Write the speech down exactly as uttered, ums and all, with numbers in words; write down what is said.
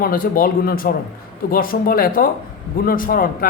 হচ্ছে বল গুণন সরণ। তো ঘর্ষণ বল এত গুণন সরণ।